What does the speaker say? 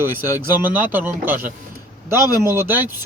Екзаменатор вам каже: да, ви молодець,